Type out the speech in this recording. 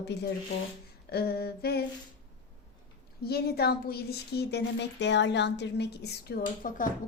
Bu. Ve yeniden bu ilişkiyi denemek, değerlendirmek istiyor. Fakat bu